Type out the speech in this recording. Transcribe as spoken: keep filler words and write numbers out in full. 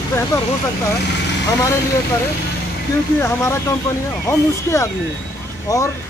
बेहतर हो सकता है हमारे लिए करे, क्योंकि हमारा कंपनी है, हम उसके आदमी हैं। और।